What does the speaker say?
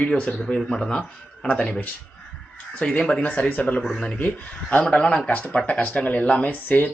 Videos எடுத்து போய் இதுக்கு மட்டும் தான். ஆனால் தண்ணி போயிடுச்சு. ஸோ இதையும் பார்த்தீங்கன்னா சர்வீஸ் சென்டரில் கொடுக்கணும் இன்றைக்கி. அது மட்டும் இல்லாமல் நாங்கள் கஷ்டப்பட்ட கஷ்டங்கள் எல்லாமே சேர்த்து.